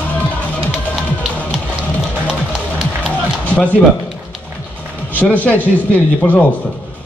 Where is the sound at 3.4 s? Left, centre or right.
Left.